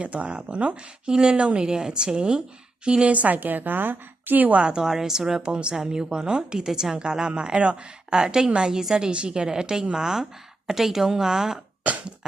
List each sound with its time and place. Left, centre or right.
0.0 s speech: right
3.1 s a woman's voice: right
4.5 s speech: right
5.5 s speech: right
8.1 s speech: centre